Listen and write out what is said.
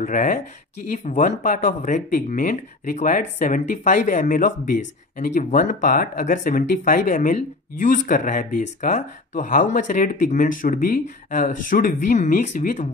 रहा है कि if one part of red pigment required 75 ml of base, यानी कि वन पार्ट अगर 75 ml use कर रहा है बेस का, तो how much red pigment should we mix with।